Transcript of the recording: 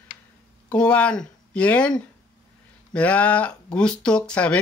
¿Cómo van? ¿Bien? Me da gusto saber.